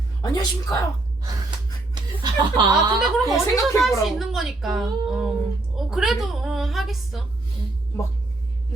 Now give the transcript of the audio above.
안녕하십니까? 아, 근데 그런 거 그거 어디서도 할 수 생각해보라고. 있는 거니까. 그래도 하겠어. 막.